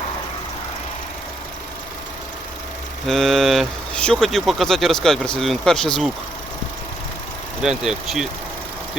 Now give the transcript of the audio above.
Що хотів показати і розказати про цей двигун. Перший звук. Гляньте, як.